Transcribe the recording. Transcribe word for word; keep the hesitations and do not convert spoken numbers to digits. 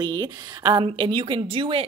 Um, and you can do it.